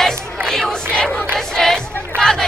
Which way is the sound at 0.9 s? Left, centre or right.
Centre.